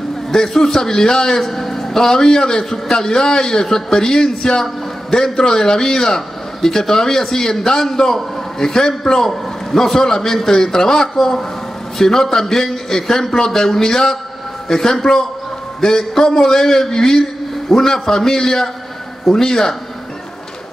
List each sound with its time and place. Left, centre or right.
0.3 s a man's voice: centre